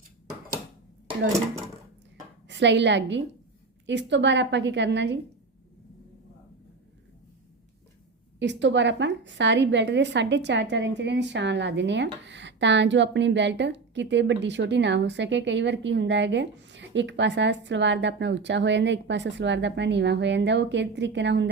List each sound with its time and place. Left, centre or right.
2.5 s a woman's voice: right
8.4 s a woman's voice: right